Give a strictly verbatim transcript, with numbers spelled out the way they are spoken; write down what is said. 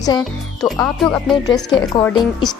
हैं। तो आप लोग अपने ड्रेस के अकॉर्डिंग इस।